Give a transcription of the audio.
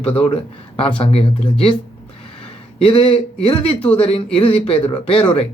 நான் சங்கை அப்துல் அஜீஸ். இது இறுதி தூதரின் இறுதி பேருரை.